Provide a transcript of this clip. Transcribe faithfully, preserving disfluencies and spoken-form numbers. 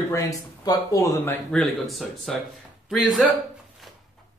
Brands, but all of them make really good suits. So rear zip.